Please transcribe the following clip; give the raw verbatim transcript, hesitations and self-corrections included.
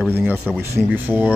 Everything else that we've seen before.